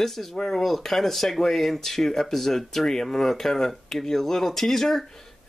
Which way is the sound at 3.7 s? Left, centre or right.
Centre.